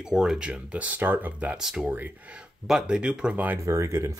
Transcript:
Origin, the start of that story. But they do provide very good